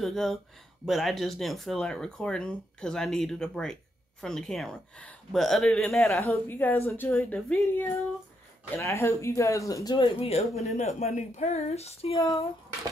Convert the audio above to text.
Ago, but I just didn't feel like recording because I needed a break from the camera. But other than that, I hope you guys enjoyed the video, and I hope you guys enjoyed me opening up my new purse, y'all.